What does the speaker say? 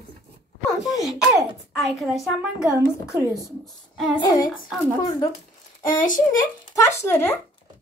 Evet arkadaşlar, mangalımızı kuruyorsunuz. Sen Evet, anlat. Kurduk. Şimdi taşları.